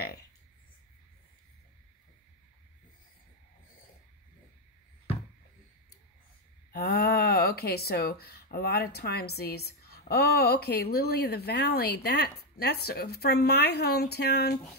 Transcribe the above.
Oh, okay, so a lot of times these, oh, okay, Lily of the Valley, that's from my hometown.